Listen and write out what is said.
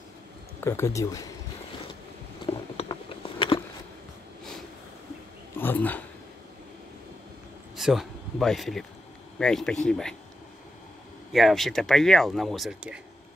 Крокодилы. Ладно. Все, bye, Филипп. Bye, спасибо. Я вообще-то поел на мусорке.